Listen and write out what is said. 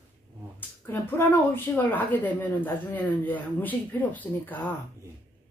그냥 프라나 호흡식을 하게 되면은 나중에는 이제 음식이 필요 없으니까. 예.